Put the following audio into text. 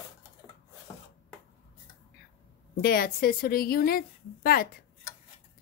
the accessory unit, but